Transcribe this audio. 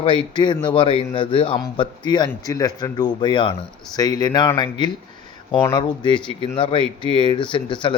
Rate എന്ന് പറയുന്നത് 55 ലക്ഷം രൂപയാണ്. സെയിലിനാണെങ്കിൽ ഓണർ ഉദ്ദേശിക്കുന്ന റേറ്റ് 7 സെൻറ്റ് സ്ഥലം.